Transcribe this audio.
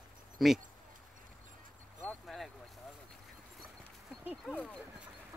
Mi? Meleg volt, hallod?